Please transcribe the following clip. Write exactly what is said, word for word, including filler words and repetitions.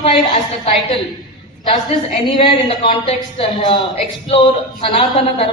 Five as the title, does this anywhere in the context uh, explore Sanatana Dharma?